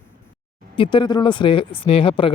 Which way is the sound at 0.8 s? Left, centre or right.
Left.